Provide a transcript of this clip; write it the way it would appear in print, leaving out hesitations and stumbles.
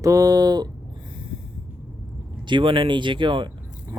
তো জীবনে নিজেকে।